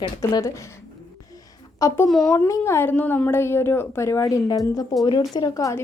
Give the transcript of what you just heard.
കിടക്കുന്നത്. അപ്പോൾ മോർണിംഗ് ആയിരുന്നു നമ്മുടെ ഈ ഒരു പരിപാടി ഉണ്ടായിരുന്നത്. അപ്പോൾ ഓരോരുത്തരൊക്കെ ആദ്യം.